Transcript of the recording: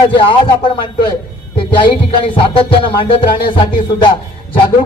जे आज आपण मांडतोय ते त्याही ठिकाणी सातत्यानं मांडत राहण्यासाठी सुद्धा जागरूक.